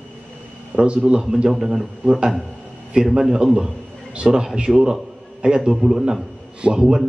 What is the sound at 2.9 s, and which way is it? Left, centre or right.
A man's voice, right.